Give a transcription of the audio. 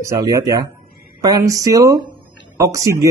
Bisa lihat ya, pensil oksigen.